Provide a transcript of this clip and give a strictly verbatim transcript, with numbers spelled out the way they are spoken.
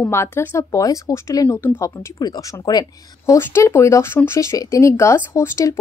মাদ্রাসা boys হোস্টেলের নতুন ভবনটি পরিদর্শন করেন। হোস্টেল পরিদর্শন শেষে তিনি গার্লস হোস্টেল।